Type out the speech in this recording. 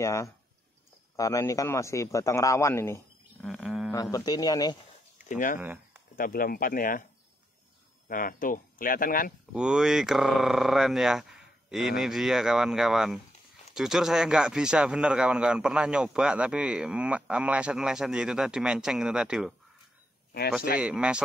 Ya. Karena ini kan masih batang rawan ini. Nah, seperti ini ya nih. Intinya kita belah 4 nih ya. Nah, tuh kelihatan kan? Wih, keren ya. Ini dia kawan-kawan. Jujur saya nggak bisa bener kawan-kawan. Pernah nyoba tapi meleset-meleset ya itu tadi, menceng itu tadi loh. Pasti.